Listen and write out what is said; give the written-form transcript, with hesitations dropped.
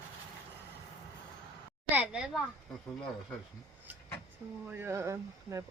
Nede, da. Jeg får lage sausen. So, ayan.